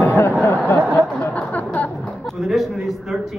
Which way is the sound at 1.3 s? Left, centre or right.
Left.